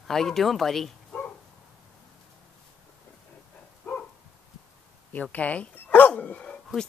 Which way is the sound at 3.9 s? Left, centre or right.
Left.